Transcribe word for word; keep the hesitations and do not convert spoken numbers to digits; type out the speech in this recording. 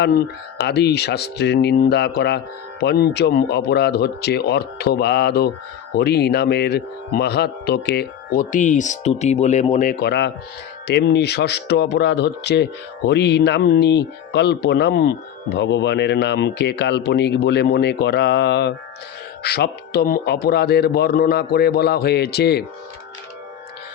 আদি শাস্ত্রের নিন্দা করা। পঞ্চম অপরাধ হচ্ছে অর্থবাদ, হরিনামের মাহাত্ম্যকে অতি স্তুতি বলে মনে করা। তেমনি ষষ্ঠ অপরাধ হচ্ছে হরিনাম্নি কল্পনাম, ভগবানের নামকে কাল্পনিক বলে মনে করা। সপ্তম অপরাধের বর্ণনা করে বলা হয়েছে।